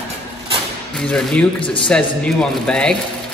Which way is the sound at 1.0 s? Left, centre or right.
Centre.